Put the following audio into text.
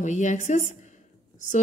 Y axis. So